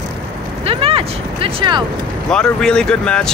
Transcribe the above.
Good match. Good show. A lot of really good matches.